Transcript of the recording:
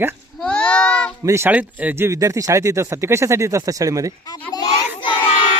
का? म्हणजे शाळेत जे विद्यार्थी शाळेत येत असतात ते कशासाठी येत असतात शाळेमध्ये?